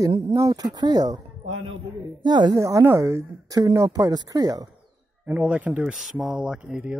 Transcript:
No te creo. Yeah, I know. Tú no puedes creo. And all they can do is smile like idiots.